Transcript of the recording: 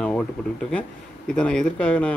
ஓட்டு போட்டுக்கிட்டு இருக்கேன். இதை நான் எதற்காக நான்